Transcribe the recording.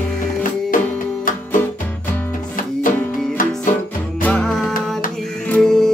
Sigir Sukumali.